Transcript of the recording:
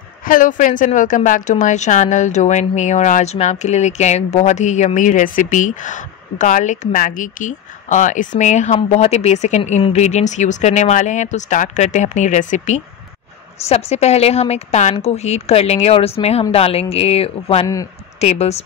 Hello friends and welcome back to my channel Dough and Me. और आज मैं आपके लिए लेके आई एक बहुत ही yummy recipe garlic Maggi की। इसमें हम बहुत ही basic ingredients use करने वाले हैं। तो स्टार्ट करते हैं अपनी रेसिपी। सबसे पहले हम एक पैन को हीट कर लेंगे और उसमें हम डालेंगे 1 टेबल।